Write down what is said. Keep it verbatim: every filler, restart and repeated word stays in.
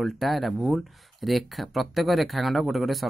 ଓଲଟା, ଏଇଟା ଭୁଲ। ରେଖା, ପ୍ରତ୍ୟେକ ରେଖାଖଣ୍ଡ ଗୋଟେ ଗୋଟେ।